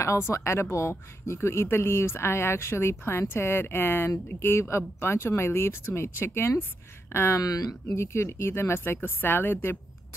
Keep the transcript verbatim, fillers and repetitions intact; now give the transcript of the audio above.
Also edible. You could eat the leaves. I actually planted and gave a bunch of my leaves to my chickens. Um, you could eat them as like a salad. They're